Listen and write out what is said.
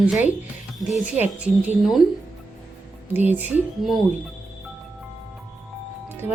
অনুযায়ী দিয়েছি এক চিমটি নুন, দিয়েছি মৌরি।